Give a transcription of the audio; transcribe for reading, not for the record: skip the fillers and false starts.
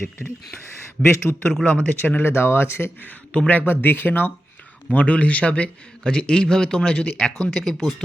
Best উত্তরগুলো আমাদের চ্যানেলে দেওয়া আছে, তোমরা একবার দেখে নাও মডিউল হিসাবে। কাজে এইভাবে তোমরা যদি এখন থেকে প্রস্তুত।